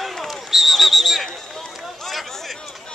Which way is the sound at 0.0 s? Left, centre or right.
Centre.